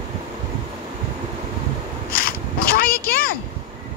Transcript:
Try again.